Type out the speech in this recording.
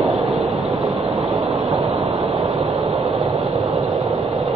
(no speech)